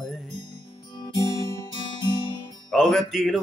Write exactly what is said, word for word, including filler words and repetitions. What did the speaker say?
Kaugelt.